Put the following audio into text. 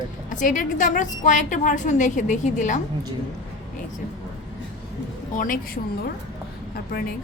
আচ্ছা, এটা কিন্তু আমরা কয়েকটা ভার্সন দেখিয়ে দিলাম। এই যে অনেক সুন্দর। তারপরে নেক্সট।